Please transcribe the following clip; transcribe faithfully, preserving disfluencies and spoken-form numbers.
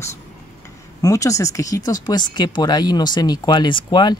Muchos esquejitos, pues que por ahí no sé ni cuál es cuál.